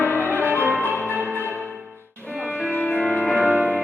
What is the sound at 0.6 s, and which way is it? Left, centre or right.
Music, right.